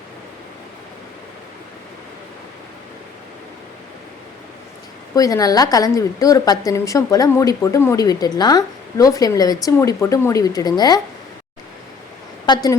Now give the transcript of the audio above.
இப்போ இதை நல்லா கலந்து விட்டு ஒரு 10 நிமிஷம் போல் மூடி போட்டு மூடி விட்டுடலாம். லோ ஃப்ளேமில் வச்சு மூடி போட்டு மூடி விட்டுடுங்க. 10